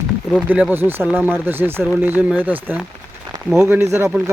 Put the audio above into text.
रोप दिल्यापासून सल्ला, मार्गदर्शन सर्व नियोजन मिळत असतं. महोगनी जर आपण.